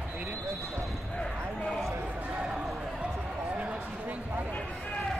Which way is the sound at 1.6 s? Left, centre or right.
Centre.